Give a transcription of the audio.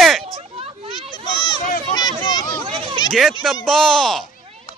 Get the ball.